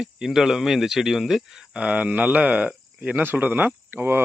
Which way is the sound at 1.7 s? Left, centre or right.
Right.